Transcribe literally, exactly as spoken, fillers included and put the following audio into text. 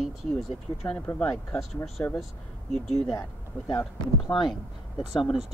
To you is if you're trying to provide customer service, you do that without implying that someone is